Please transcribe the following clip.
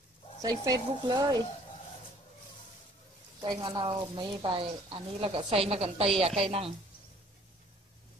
ใส่เฟซบุ๊กเลย ใส่งานเอาไม่ไปอันนี้แล้วก็ใส่มากันไปอะไกนั่ง។